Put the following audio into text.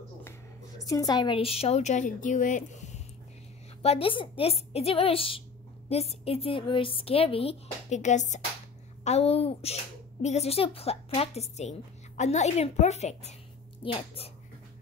Since I already showed you how to do it. But this isn't very scary because you're still practicing. I'm not even perfect yet.